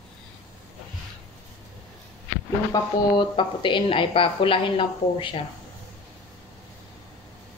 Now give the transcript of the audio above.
Yung paputiin ay papulahin lang po siya.